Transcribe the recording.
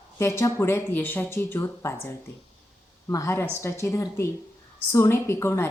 त्याच्या पुढ्यात यशाची ज्योत पाजळते. महाराष्ट्राची धरती सोने पिकवणारी.